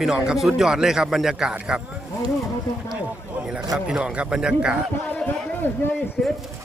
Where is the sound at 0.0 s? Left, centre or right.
Centre.